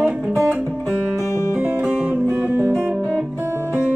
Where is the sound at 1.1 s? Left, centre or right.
Left.